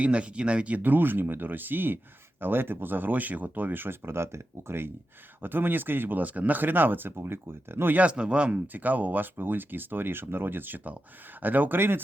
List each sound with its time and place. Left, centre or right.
0.0 s speech: right
0.8 s speech: right
5.4 s speech: right
7.9 s speech: right
8.5 s speech: right